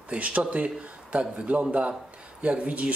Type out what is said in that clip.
Tej szczoty. Tak wygląda. Jak widzisz,